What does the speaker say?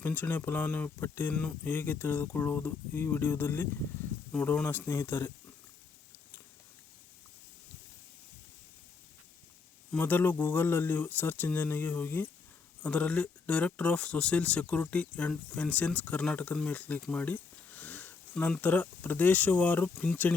ಪಿಂಚಣಿಯ ಫಲಾನುಭವಿ ಪಟ್ಟಿಯನ್ನು ಹೇಗೆ ತಿಳಿದುಕೊಳ್ಳುವುದು ಈ ವಿಡಿಯೋದಲ್ಲಿ ನೋಡೋಣ ಸ್ನೇಹಿತರೆ. ಮೊದಲು ಗೂಗಲಲ್ಲಿ ಸರ್ಚ್ ಇಂಜಿನಿಗೆ ಹೋಗಿ ಅದರಲ್ಲಿ Director of Social Security and Pensions ಕರ್ನಾಟಕದ ಮೇಲೆ ಕ್ಲಿಕ್ ಮಾಡಿ. ನಂತರ ಪ್ರದೇಶವಾರು ಪಿಂಚಣಿ.